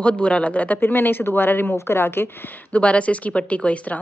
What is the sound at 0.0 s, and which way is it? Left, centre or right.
A woman's voice, centre.